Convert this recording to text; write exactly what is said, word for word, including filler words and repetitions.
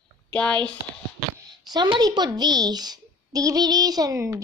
Guys, somebody put these D V Ds and